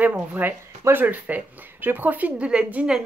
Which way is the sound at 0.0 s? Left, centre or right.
Right.